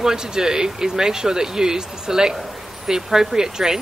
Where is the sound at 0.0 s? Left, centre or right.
Right.